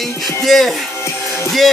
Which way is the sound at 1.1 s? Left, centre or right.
Left.